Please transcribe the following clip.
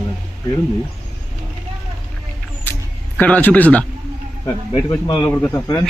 ఏడుంది? ఇక్కడ రా, చూపిస్తుందా? సరే, బయటకు వచ్చి మళ్ళీ లోపలికి వస్తాం ఫ్రెండ్స్.